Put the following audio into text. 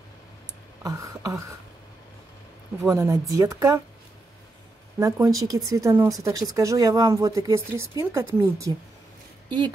Ах, ах. Вон она, детка, на кончике цветоноса. Так что скажу я вам, вот Эквестрис Пинк от Мики и